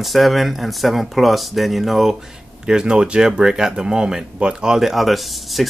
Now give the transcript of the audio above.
7 and 7 Plus, then you know there's no jailbreak at the moment. But all the other 6.